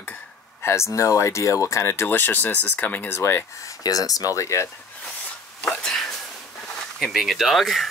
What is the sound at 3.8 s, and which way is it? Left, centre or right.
Speech, left.